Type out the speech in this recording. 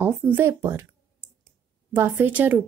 Of vapour. वाफेच्या.